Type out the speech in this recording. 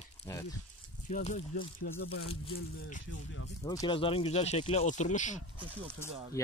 Evet. Kirazlar güzel, kirazlar bayağı güzel şey oldu abi. Bu kirazların güzel şekle oturmuş. Çok iyi oturdu abi.